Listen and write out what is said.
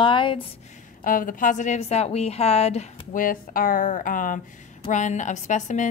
Slides of the positives that we had with our run of specimens.